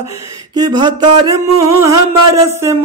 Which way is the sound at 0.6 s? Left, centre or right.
Centre.